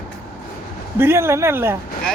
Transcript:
பிரியாணியில் என்ன இல்லை?